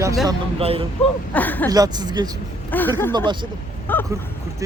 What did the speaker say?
Yaşlandım gayrı. İlaçsız geçmiş. 40'ımda başladım. 40, 40.